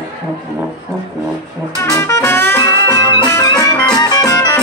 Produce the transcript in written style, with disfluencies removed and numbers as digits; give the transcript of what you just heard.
(no speech)